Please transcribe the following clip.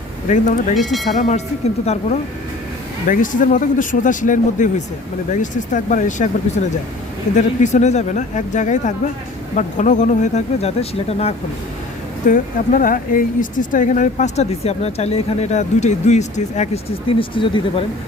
এটা কিন্তু আমরা ব্যাক স্টিচ ছাড়া মারছি, কিন্তু তারপরও ব্যাক স্টিচের মতো কিন্তু সোজা সেলাইয়ের মধ্যেই হয়েছে। মানে ব্যাক স্টিচটা একবার এসে একবার পিছনে যায়, কিন্তু এটা পিছনে যাবে না, এক জায়গায় থাকবে, বাট ঘন ঘন হয়ে থাকবে যাতে সেলাইটা না খোলে। তো আপনারা এই স্টিচটা এখানে আমি 5টা দিচ্ছি, আপনারা চাইলে এখানে এটা দুই স্টিচ, এক স্টিচ, 3 স্টিচও দিতে পারেন।